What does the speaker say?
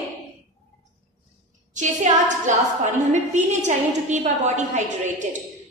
6 से 8 ग्लास पानी हमें पीने चाहिए to keep our body hydrated.